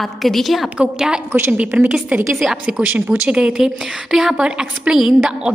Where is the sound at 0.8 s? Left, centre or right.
Centre.